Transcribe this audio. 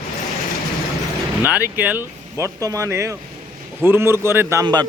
নারিকেল বর্তমানে হুড়মুড় করে দাম।